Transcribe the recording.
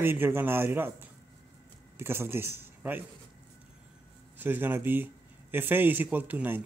You're gonna add it up because of this, right? So it's gonna be FA is equal to 9.